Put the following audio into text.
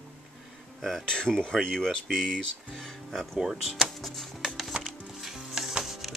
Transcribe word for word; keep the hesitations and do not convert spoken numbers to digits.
Uh, two more U S Bs, uh, ports.